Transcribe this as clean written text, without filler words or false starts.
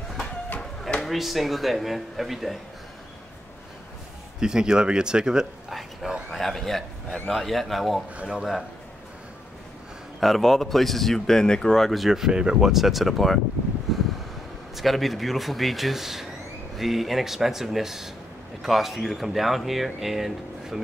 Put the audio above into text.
Every single day, man. Every day. Do you think you'll ever get sick of it? No, I haven't yet. I have not yet, and I won't. I know that. Out of all the places you've been, Nicaragua's your favorite. What sets it apart? It's got to be the beautiful beaches, the inexpensiveness it costs for you to come down here, and for me.